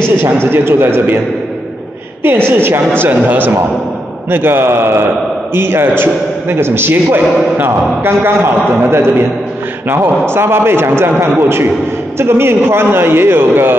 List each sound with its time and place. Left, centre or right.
0.2 s a man's voice: right
2.2 s a man's voice: right